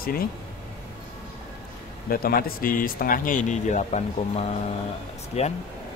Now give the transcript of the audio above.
Sini udah otomatis di setengahnya ini di 8, sekian.